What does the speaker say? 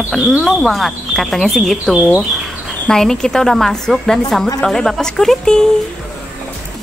Penuh banget, katanya sih gitu. Nah, ini kita udah masuk dan disambut oleh Bapak security.